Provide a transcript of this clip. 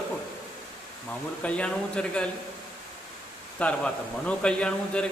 మామూలు కళ్యాణము జరగాలి, తర్వాత మనో కళ్యాణము జరగాలి.